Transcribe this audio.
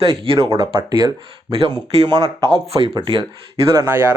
ஹீரோவோட பட்டியல், மிக முக்கியமான டாப் 5 பட்டியல். இதில் நான் யாரை